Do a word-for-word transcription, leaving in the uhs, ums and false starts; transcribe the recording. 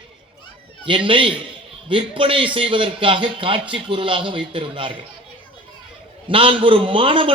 என்னை விற்பனை செய்வதற்காக காட்சி பொருளாக வைத்திருந்தார்கள். நான் ஒரு மாணவன்.